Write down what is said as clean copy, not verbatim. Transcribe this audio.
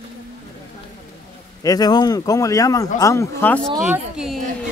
Ese es un, ¿cómo le llaman? Un husky. Husky.